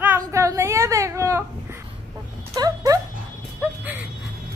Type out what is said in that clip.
काम करने, ये देखो।